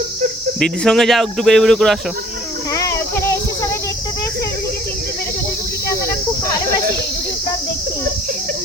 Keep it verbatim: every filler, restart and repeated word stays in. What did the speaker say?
দিদির সঙ্গে যাও, একটু বেরো বেরো করে আসো। হ্যাঁ, ওখানে এসে সবাই দেখতে পেয়েছে, রুহিকে চিনতে পেরেছে। রুহিকে আমরা খুব ভালোবাসি, রুহির ব্লগ দেখি।